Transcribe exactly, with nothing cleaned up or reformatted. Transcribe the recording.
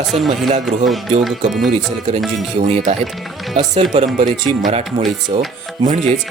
शासन महिला गृह उद्योग कबनूर इचलकरंजी घेऊन येत आहेत अस्सल परंपरेची मराठमोळी चव, म्हणजेच.